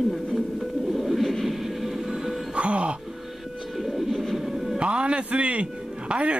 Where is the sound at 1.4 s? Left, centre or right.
Centre.